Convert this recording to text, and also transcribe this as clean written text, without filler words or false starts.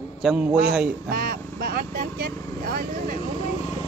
ចឹងមួយហើយ បើអត់តាមចិត្តឲ្យលឿនណាមួយ។